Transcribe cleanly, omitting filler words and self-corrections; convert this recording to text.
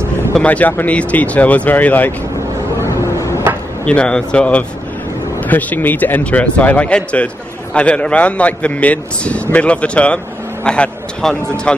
But my Japanese teacher was very like, you know, sort of pushing me to enter it. So I like entered, and then around like the middle of the term, I had tons and tons.